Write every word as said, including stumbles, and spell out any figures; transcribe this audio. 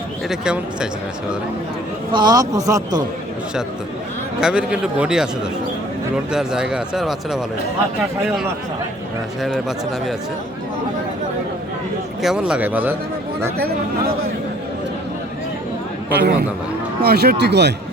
এটা কেমন চাইছেন আজকে বাজারে? পঁচাত্তর। পঁচাত্তর। গাভীর কিন্তু বডি আছে দর্শক, লোড দেওয়ার জায়গা আছে, আর বাচ্চাটা ভালোই। বাচ্চা সাইওয়াল বাচ্চা। হ্যাঁ, সাহেলের বাচ্চা নামি আছে। কেমন লাগায় বাজার দাম? কত দাম লাগে? পঁয়ষট্টি কয়।